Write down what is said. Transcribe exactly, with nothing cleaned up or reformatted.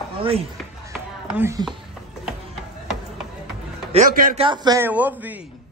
Ai. Ai. Eu quero café, eu ouvi.